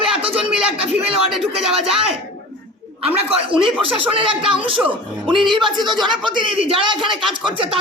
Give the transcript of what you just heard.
এতজন মিলে একটা ফিমেল ওয়ার্ডে ঢুকে যাওয়া যায়? উনি প্রশাসনের একটা অংশ, উনি নির্বাচিত জনপ্রতিনিধি, যারা এখানে কাজ করছে।